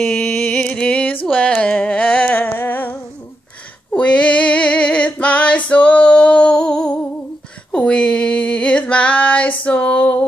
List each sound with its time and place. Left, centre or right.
0.0 s music: centre
0.6 s music: left
1.6 s humming: centre
3.9 s female singing: centre
7.7 s a sound: centre